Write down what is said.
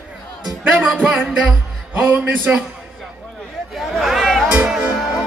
Them a panda, oh me so.